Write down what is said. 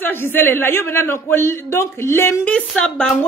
Gisèle ela yo mpena noko, donc lembisa bango.